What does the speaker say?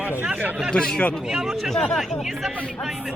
Do światła. Biało-czerwona i nie zapominajmy.